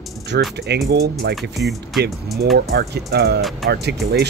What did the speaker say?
Drift angle, like if you give more articulation.